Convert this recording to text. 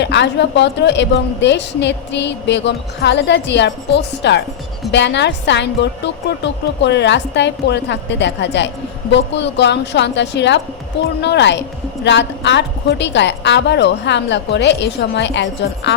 আসবাবপত্র এবং দেশনেত্রী বেগম খালেদা জিয়ার poster, banner, signboard টুকরো টুকরো করে রাস্তায় পড়ে থাকতে দেখা যায়। বকুল গং সন্ত্রাসীরা পুনরায় রাত ৮ ঘটিকায় আবারও হামলা করে। এ সময় একজন